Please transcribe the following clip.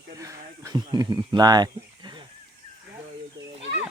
नाही.